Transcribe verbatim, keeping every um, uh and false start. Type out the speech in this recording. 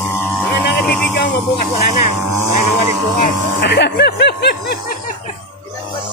Mga nakabibigyan mo, bukas wala na. Wala na walis bukas.